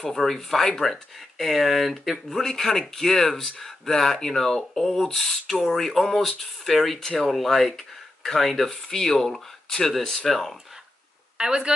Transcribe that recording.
Very vibrant, and it really kind of gives that, you know, old story, almost fairy tale-like kind of feel to this film. I was going